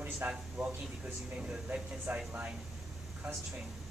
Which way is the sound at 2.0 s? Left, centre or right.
Right.